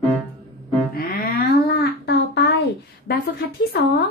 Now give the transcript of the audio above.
เอาล่ะ ต่อไปแบบฝึกหัดที่ 2